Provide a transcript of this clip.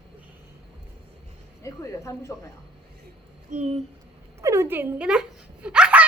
ไม่คุยกับท่านผู้ชมหน่อยเหรอ อืมก็ดูเจ๋งเหมือนกันนะ